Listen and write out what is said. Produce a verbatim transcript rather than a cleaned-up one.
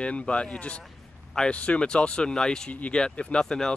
But you just, I assume it's also nice. You, you get, if nothing else,